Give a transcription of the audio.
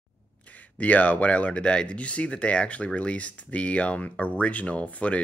The what I learned today. Did you see that they actually released the original footage?